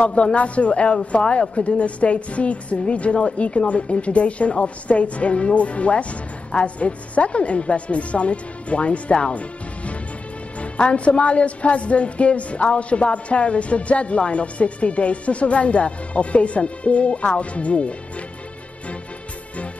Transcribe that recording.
Governor Nasir El-Rufai of Kaduna State seeks regional economic integration of states in Northwest as its second investment summit winds down. And Somalia's president gives Al-Shabaab terrorists a deadline of 60 days to surrender or face an all-out war.